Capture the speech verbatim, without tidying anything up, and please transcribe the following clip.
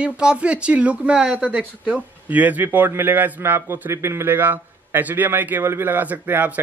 ये काफी अच्छी लुक में आया था, देख सकते हो। U S B port मिलेगा इसमें आपको, थ्री पिन मिलेगा, H D M I cable भी लगा सकते हैं आप।